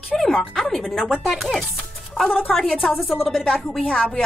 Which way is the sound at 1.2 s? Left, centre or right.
Centre.